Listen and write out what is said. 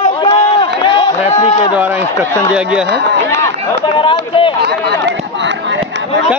Referee के द्वारा instruction दिया गया है।